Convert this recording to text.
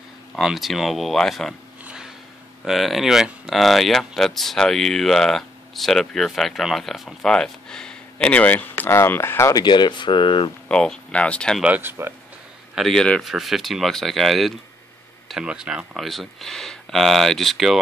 on the T-Mobile iPhone. Anyway, yeah, that's how you set up your FactoryUnlock iPhone 5. Anyway, how to get it for, well, now it's 10 bucks, but how to get it for 15 bucks like I did. 10 bucks now, obviously. Just go